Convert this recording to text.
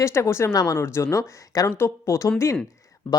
চেষ্টা করছিলাম নামানোর জন্য, কারণ তো প্রথম দিন বা।